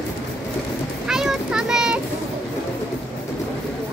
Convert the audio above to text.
Hallo Thomas.